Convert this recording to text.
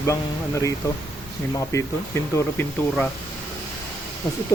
Ibang ano rito, may mga pintura-pintura. Tapos ito.